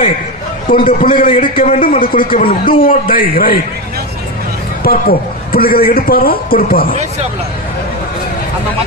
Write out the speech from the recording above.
ஒன்று புள்ளிகளை எடுக்க வேண்டும், அது கொடுக்க வேண்டும். Do or die right. பார்ப்போம், புள்ளிகளை எடுப்பாரா கொடுப்பாரா?